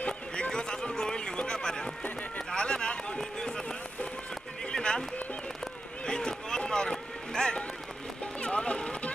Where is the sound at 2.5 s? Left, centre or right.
Left.